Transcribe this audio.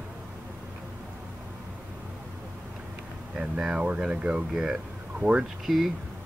And now we're going to go get chords key.